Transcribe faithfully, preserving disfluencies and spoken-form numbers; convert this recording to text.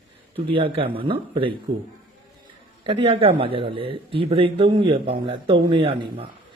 ဒုတိယကတ်မှာနော် break ကိုးတတိယကတ်မှာကျတော့လေဒီ break သုံးခုရဲ့ပေါင်းလက်သုံးနဲ့ရနေမှာ။